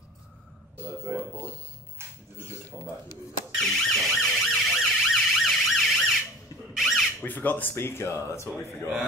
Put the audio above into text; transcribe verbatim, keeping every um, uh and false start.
So that's what. Did it just come back with you? We forgot the speaker. That's what we forgot.